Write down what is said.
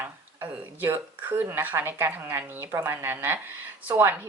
เออเยอะขึ้นนะคะในการทำงานนี้ประมาณนั้นนะ ส่วน